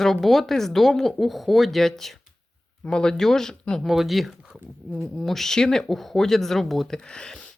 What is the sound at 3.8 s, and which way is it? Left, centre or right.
Speech, centre.